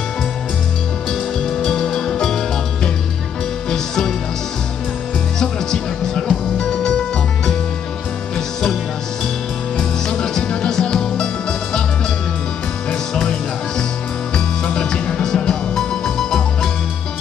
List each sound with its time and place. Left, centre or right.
1.4 s music: centre
3.7 s music: centre
5.4 s music: centre
9.8 s music: centre
13.1 s music: centre